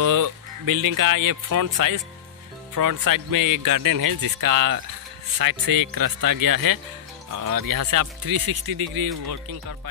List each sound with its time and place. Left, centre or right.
0.0 s speech: right
2.7 s speech: right